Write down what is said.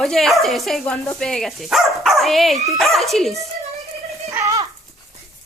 ওই যে এসছে, সেই গন্ধ পেয়ে গেছে। এই তুই কোথায় ছিলিস?